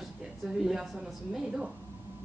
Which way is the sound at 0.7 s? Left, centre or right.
Centre.